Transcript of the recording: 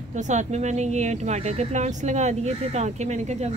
तो साथ में मैंने ये टमाटर के प्लांट्स लगा दिए थे ताकि मैंने कहा जब।